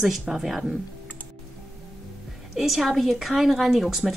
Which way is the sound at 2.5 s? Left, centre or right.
Centre.